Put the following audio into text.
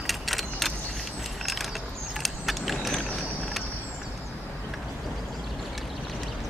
(no speech)